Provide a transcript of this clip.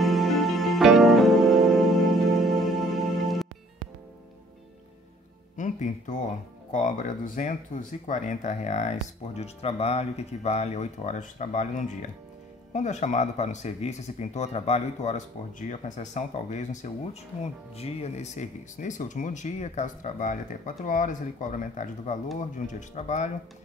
Um pintor cobra R$ 240 por dia de trabalho, que equivale a 8 horas de trabalho num dia. Quando é chamado para um serviço, esse pintor trabalha 8 horas por dia, com exceção talvez no seu último dia nesse serviço. Nesse último dia, caso trabalhe até 4 horas, ele cobra metade do valor de um dia de trabalho.